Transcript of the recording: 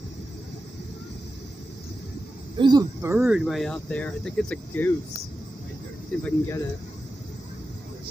There's a bird right out there. I think it's a goose. Right there. See if I can get it.